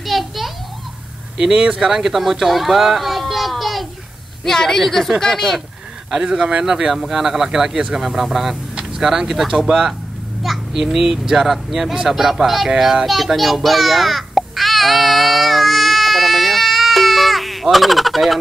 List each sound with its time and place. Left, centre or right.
0.0 s a sound: centre
1.4 s speech: right
2.0 s a child's voice: centre
4.5 s a woman's voice: centre
6.2 s speech: right; by 8.5 s centre
8.7 s speech: centre
12.6 s a sound: centre